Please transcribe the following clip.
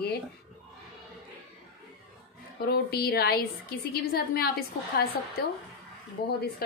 ये रोटी, राइस, किसी के भी साथ में आप इसको खा सकते हो। बहुत इसका।